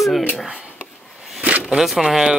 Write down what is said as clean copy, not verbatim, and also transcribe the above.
There. And this one has